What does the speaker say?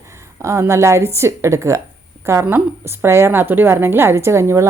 നല്ല അരിച്ച് എടുക്കുക. കാരണം സ്പ്രേയറിനകത്തൂടി വരണമെങ്കിൽ അരിച്ച കഞ്ഞിവെള്ളം.